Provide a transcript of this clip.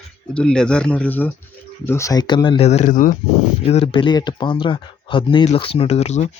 ಇದು ಲೆದರ್ ನೋಡ್ರಿ ಇದು. ಇದು ಸೈಕಲ್ ಲೆದರ್ ಇದು. ಇದರ ಬೆಲೆ ಎಷ್ಟಪ್ಪ ಅಂದ್ರ 15 ಲಕ್ಷ ನೋಡ್ರಿ ಇದ್ರದ್ದು.